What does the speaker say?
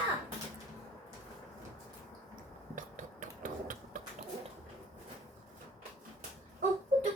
어,